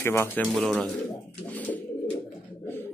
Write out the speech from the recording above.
Vaqt ham bo'laveradi.